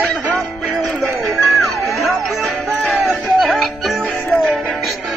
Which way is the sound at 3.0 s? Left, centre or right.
Centre.